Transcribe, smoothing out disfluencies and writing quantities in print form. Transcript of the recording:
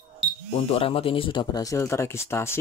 Untuk remote ini sudah berhasil terregistrasi.